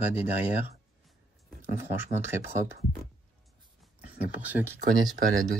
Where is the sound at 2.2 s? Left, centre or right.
Centre.